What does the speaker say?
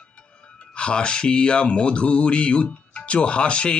হাসিয়া মধুরী উচ্চ হাসে।